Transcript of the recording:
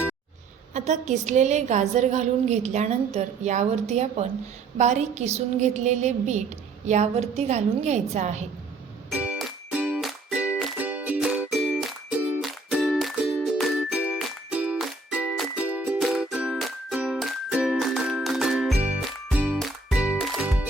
आता किसलेले गाजर घालून घेतल्यानंतर यावरती आपण बारीक किसून घेतलेले बीट यावरती घालून घ्यायचं आहे.